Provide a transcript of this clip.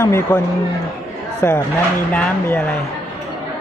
มีคน เสิร์ฟนะมีน้ำมีอะไร